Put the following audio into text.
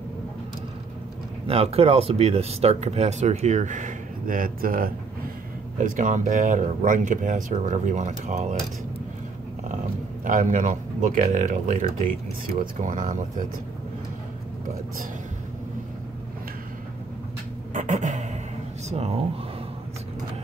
Now it could also be the start capacitor here that has gone bad, or run capacitor, whatever you want to call it. I'm going to look at it at a later date and see what's going on with it. But so let's go